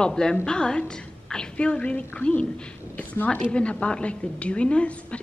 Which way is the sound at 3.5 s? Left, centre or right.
Left.